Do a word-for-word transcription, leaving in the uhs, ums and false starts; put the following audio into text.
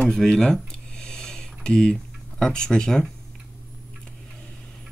Wähler, die Abschwächer.